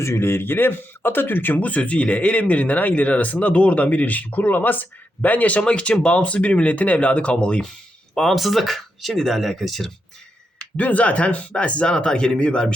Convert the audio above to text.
Sözüyle ilgili Atatürk'ün bu sözü ile eylemlerinden hangileri arasında doğrudan bir ilişki kurulamaz? Ben yaşamak için bağımsız bir milletin evladı kalmalıyım. Bağımsızlık. Şimdi değerli arkadaşlarım. Dün zaten ben size anahtar kelimeyi vermiştim.